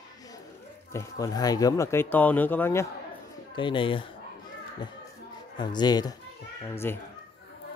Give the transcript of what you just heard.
Đây, còn hai gấm là cây to nữa các bác nhé. Cây này, đây, hàng dề thôi, hàng dề.